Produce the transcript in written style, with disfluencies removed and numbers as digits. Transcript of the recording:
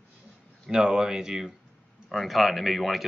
No, I mean, if you are incontinent, maybe you want to kill.